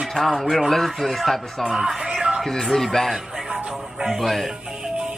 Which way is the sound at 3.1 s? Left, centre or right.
Centre.